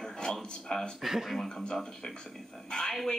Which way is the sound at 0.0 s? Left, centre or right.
Centre.